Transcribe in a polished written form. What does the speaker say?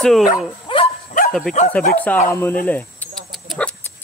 So, sabik na sabik sa amo nila eh.